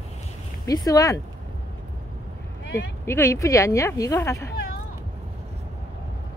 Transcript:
미스완. 네. 이거 이쁘지 않냐? 이거 하나 사.